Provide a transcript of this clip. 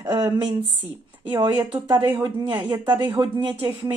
mincí. Jo, je tady hodně těch